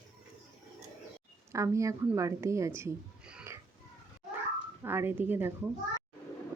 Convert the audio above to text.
আমি এখন বাড়িতেই আছি। আর এদিকে দেখো।